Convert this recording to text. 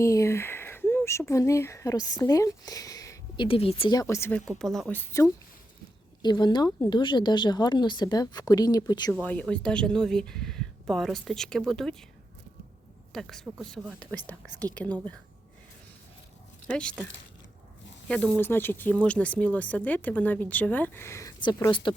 Ну, щоб вони росли. І дивіться, я ось викопала ось цю, і вона дуже-дуже гарно себе в корінні почуває. Ось навіть нові паросточки будуть. Так, сфокусувати. Ось так, скільки нових. Бачите? Я думаю, значить, її можна сміло садити, вона відживе. Це просто.